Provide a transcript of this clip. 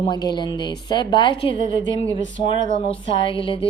Gelindiyse belki de dediğim gibi sonradan o sergilediği